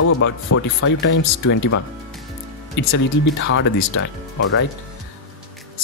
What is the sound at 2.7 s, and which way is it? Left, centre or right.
Speech, left.